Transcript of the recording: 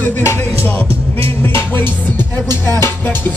Living days of man-made waste in every aspect of.